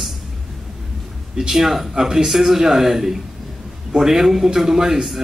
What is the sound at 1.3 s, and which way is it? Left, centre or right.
Speech, right.